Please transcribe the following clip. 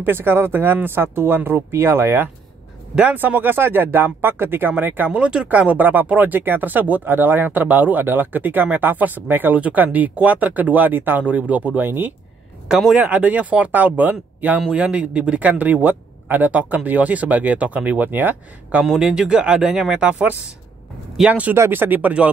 Hampir sekitar dengan satuan rupiah lah ya. Dan semoga saja dampak ketika mereka meluncurkan beberapa proyek yang tersebut adalah yang terbaru adalah ketika Metaverse mereka luncurkan di kuartal kedua di tahun 2022 ini. Kemudian adanya Portal Burn yang kemudian diberikan reward, ada token Ryoshi sebagai token rewardnya. Kemudian juga adanya Metaverse yang sudah bisa diperjualbelikan.